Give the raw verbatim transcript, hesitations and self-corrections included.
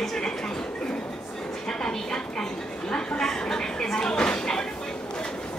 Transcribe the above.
ください。再び眼下に琵琶湖が広がってまいりました。